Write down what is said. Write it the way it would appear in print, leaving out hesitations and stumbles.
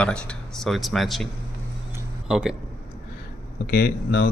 Correct. So it's matching. Okay. Okay, now.